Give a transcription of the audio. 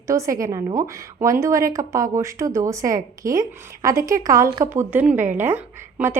ದೋಸೆಗೆ ನಾನು 1.5 ಕಪ್ ಆಗುವಷ್ಟು ದೋಸೆ ಅಕ್ಕಿ, ಅದಕ್ಕೆ 1/4 ಕಪ್ ಉದ್ದಿನ ಬೇಳೆ ಮತ್ತು.